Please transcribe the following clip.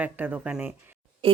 একটা দোকানে।